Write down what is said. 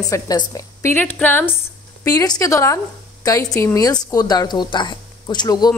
Fitness में। Period cramps, periods के दौरान कई फीमेल्स को दर्द होता है। कुछ लोगों।